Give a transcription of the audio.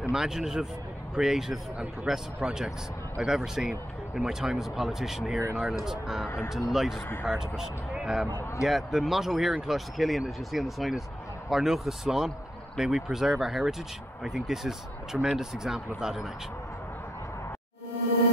Imaginative, creative and progressive projects I've ever seen in my time as a politician here in Ireland. I'm delighted to be part of it. Yeah, the motto here in Coláiste Chilian, as you'll see on the sign, is Ár nDúchas Slán. May we preserve our heritage. I think this is a tremendous example of that in action.